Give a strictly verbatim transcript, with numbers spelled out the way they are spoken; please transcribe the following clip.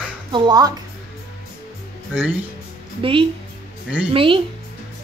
The lock. E. B. E. Me.